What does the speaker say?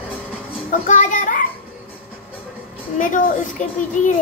और कहाँ जा रहा है? मैं तो उसके पीछे ही।